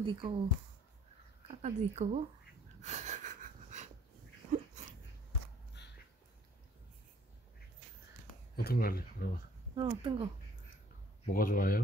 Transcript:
네 거고, 까까도 네 거고. 어떤 거 할래? 물어봐. 그럼 어떤 거? 뭐가 좋아요?